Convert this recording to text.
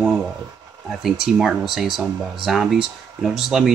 I think TmarTn was saying something about zombies. You know, just let me